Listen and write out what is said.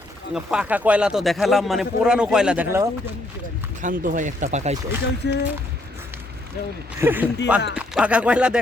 পাকা কয়লা তো দেখালাম, মানে পুরানো কয়লা দেখালাম। খান তো ভাই একটা পাকাই তো। এটা হচ্ছে পাকা কয়লা।